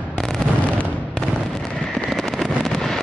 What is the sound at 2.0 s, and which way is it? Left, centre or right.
Fireworks, centre.